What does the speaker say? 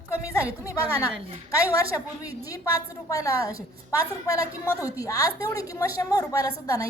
कमी झाली. तुम्ही बघा ना, काही वर्षापूर्वी जी 5 रुपयाला किंमत होती, आज तेवढी किंमत 100 रुपयाला सुद्धा नाही.